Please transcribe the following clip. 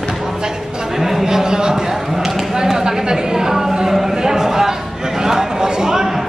Otaknya tadi.